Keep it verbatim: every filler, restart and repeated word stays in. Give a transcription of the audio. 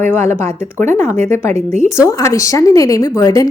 వాళ్ళ బాధ్యత కూడా నా మీదే పడింది. సో ఆ విషయాన్ని నేనేమి బర్డెన్.